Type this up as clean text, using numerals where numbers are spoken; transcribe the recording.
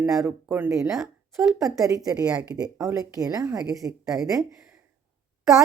ರುಬ್ಕೊಂಡಿಲ್ಲ, ಸ್ವಲ್ಪ ತರಿ ತರಿಯಾಗಿದೆ. ಅವಲಕ್ಕಿ ಎಲ್ಲ ಹಾಗೆ ಸಿಗ್ತಾಯಿದೆ.